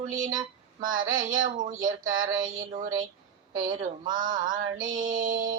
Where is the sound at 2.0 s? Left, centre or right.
Right.